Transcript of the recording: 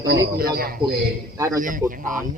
ตอนนี้คือเราจะขุดและเราจะขุดฐาน